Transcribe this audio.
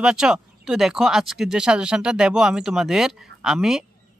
পারছো? তো দেখো, আজকে যে সাজেশনটা দেবো আমি তোমাদের, আমি